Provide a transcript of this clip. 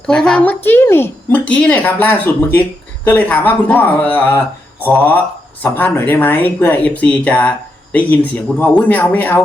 โทรมาเมื่อกี้นี่ เมื่อกี้เนี่ยครับ ล่าสุดเมื่อกี้ก็เลยถามว่าคุณพ่อขอสัมภาษณ์หน่อยได้ไหม เพื่อ FC จะได้ยินเสียงคุณพ่อ อุ้ยไม่เอาไม่เอา